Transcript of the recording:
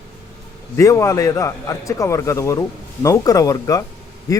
ದೇವಾಲಯದ ಅರ್ಚಕ ವರ್ಗದವರು, ನೌಕರ ವರ್ಗ.